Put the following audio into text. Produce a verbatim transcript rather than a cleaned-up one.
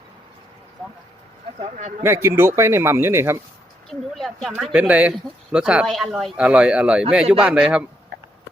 แม่กินดุไปในหม่ำอยู่นี่ครับ กินดูแล้วจ้ะมา เป็นไงรสชาติ อร่อยอร่อย อร่อยอร่อยแม่อยู่บ้านใดครับ